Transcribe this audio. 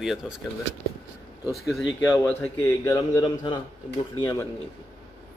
दिया था उसके अंदर, तो उसकी वजह से क्या हुआ था कि गरम गरम था ना, तो गुठलियाँ बन गई थी।